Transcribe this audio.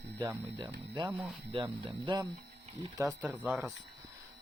Йдемо, йдемо, йдемо, йдемо, йдемо, йдемо. І тестер зараз.